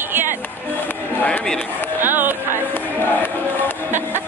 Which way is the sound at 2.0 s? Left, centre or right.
Right.